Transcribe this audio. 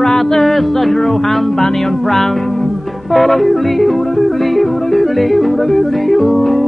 Rather, such Rohan Bunny and Brown.